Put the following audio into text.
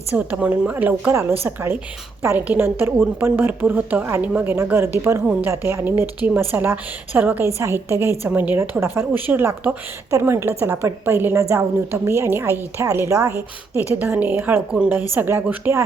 होतं म्हणून मग लवकर आलो सकाळी, कारण की नंतर ऊन पण भरपूर होतं आणि मग आहे ना गर्दी पण होऊन जाते आणि मिरची मसाला सर्व काही साहित्य घ्यायचं म्हणजे ना थोडाफार उशीर लागतो. तर म्हटलं चला पहिले ना जाऊन येऊ. तर मी आणि आई इथे आलेलो आहे. इथे धने, हळकुंड हे सगळ्या गोष्टी आहेत.